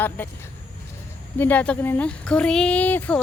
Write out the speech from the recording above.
Garden. ഇതിന്റെ അകത്തൊക്കെ നിന്ന് കുറേ.